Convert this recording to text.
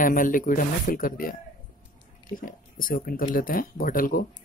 ml liquid हमने fill कर दिया, ठीक है। इसे ओपन कर लेते हैं बॉटल को।